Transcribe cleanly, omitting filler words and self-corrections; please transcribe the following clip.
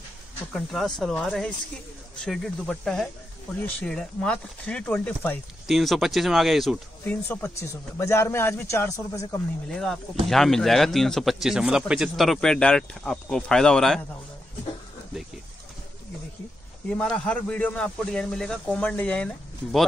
और कंट्रास्ट सलवार है इसकी, शेडेड दुपट्टा है और ये शेड है, मात्र 325। 325 में आ गया ये सूट। 325 रुपए। बाजार में आज भी 400 रुपए से कम नहीं मिलेगा आपको, कहीं पे भी ट्राई कर यहाँ मिल जाएगा लेना। 325 में, मतलब 75 325 रुपए रुपये डायरेक्ट आपको फायदा हो रहा है। फायदा हो रहा है। देखिए ये देखिए, ये हमारा हर वीडियो में आपको डिजाइन मिलेगा, कॉमन डिजाइन है। बहुत।